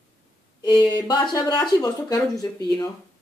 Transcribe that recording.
E baci e abbracci il vostro caro Giuseppino.